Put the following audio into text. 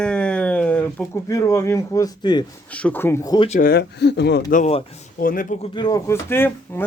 Не покупірував їм хвости. Що кум хоче, е? О, давай. О, не покупірував хвости.